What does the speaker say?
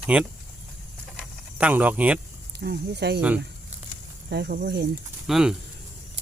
เห็ด ตั้งดอกเห็ด อ้าว อยู่ไสอีก นั่น อะ ไสเขาบ่เห็น นั่น